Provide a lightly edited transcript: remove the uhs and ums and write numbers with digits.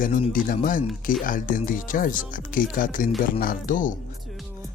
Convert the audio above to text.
Ganun din naman kay Alden Richards at kay Kathryn Bernardo.